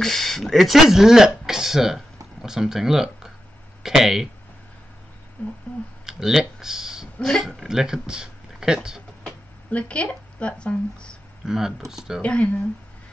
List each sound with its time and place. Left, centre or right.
0.0 s speech: centre
5.4 s speech: left
6.0 s speech: centre
7.2 s speech: centre
7.4 s speech: centre
9.7 s speech: centre
11.4 s speech: centre
12.2 s speech: centre